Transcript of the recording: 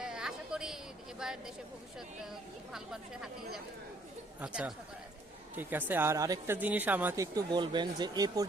আশা করি এবার দেশের ভবিষ্যৎ খুব ভালো মানুষের হাতেই যাবে। এটা আশা করা যায়। ঠিক আছে। আর আরেকটা জিনিস আমাকে একটু বলবেন যে এ।